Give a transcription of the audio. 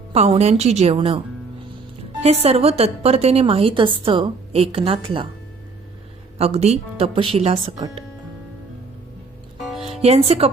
पाहुण्यांची जेवणं, हे सर्व तत्परतेने माहीत असतं एकनाथला, अगदी तपशिलासकट. यांचे.